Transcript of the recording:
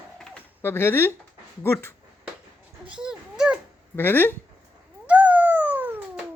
Very good. Very.